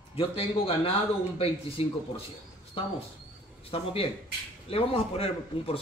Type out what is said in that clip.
Yo tengo ganado un 25%. ¿Estamos bien? Le vamos a poner un porcentaje.